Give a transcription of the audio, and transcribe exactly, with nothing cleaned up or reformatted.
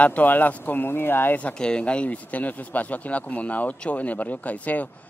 A todas las comunidades a que vengan y visiten nuestro espacio aquí en la Comuna ocho, en el barrio Caicedo.